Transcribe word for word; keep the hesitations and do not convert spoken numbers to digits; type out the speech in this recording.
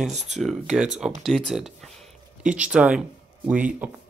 To get updated each time we